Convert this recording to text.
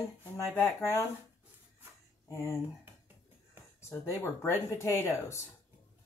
In my background. And so they were bread and potatoes.